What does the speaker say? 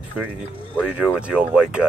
What are you doing with the old white guy?